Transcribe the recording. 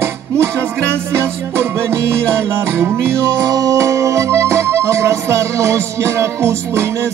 Muchas gracias por venir a la reunión, abrazarnos y era justo y necesario.